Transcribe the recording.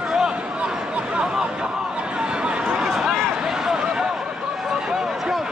Let's go.